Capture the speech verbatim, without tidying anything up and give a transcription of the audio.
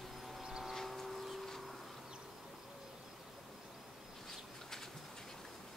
(no speech)